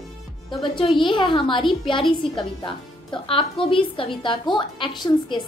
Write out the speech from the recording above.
तो बच्चों, ये है हमारी प्यारी सी कविता। तो आपको भी इस कविता को एक्शंस के